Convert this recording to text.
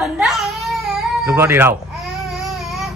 Lúc đó đi đâu?